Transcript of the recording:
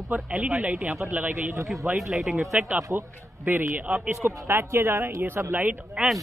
ऊपर LED light यहाँ पर लगाई गई है जो कि white lighting effect आपको दे रही है। अब इसको पैक किया जा रहा है ये सब लाइट एंड।